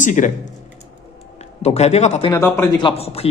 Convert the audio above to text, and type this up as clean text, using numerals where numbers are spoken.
y. Donc هادي غتعطينا d'après ديك la propriété.